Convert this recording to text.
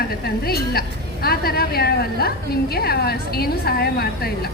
ಆಗುತ್ತೆ ಅಂದರೆ ಇಲ್ಲ, ಆ ಥರ ವ್ಯಾಯಾಮ ನಿಮಗೆ ಏನು ಸಹಾಯ ಮಾಡ್ತಾ ಇಲ್ಲ.